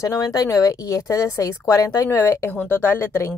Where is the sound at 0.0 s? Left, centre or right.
Left.